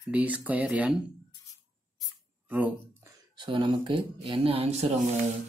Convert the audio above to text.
D square n rho. So நமக்கு என்ன answer அவங்க?